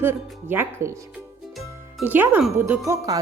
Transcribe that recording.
Який. Я вам буду показувати.